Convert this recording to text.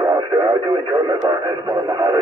I do enjoy my car, and it's one of my hobbies.